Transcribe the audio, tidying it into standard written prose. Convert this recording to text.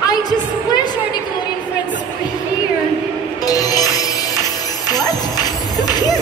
I just wish our Nickelodeon friends were here. What? Come here.